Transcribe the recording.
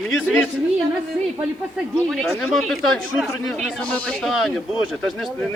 Мені звідси. Пришли, насыпали, посадили. Та нема питань, шутер не саме питання, Боже, та ж не.